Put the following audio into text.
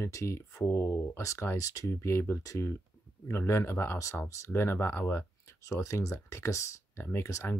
For us guys to be able to, learn about ourselves, learn about our sort of things that tick us, that make us angry.